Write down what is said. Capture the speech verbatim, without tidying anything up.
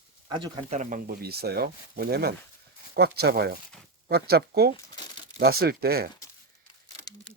아주 간단한 방법이 있어요. 뭐냐면 꽉 잡아요. 꽉 잡고 놨을 때.